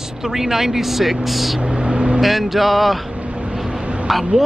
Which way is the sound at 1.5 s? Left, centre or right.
Right.